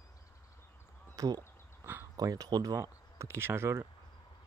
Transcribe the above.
Pour quand il y a trop de vent, pour qu'il changole.